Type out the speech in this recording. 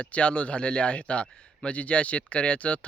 चालू झालेल्या आहेत. म्हणजे ज्या शेतकऱ्याचं.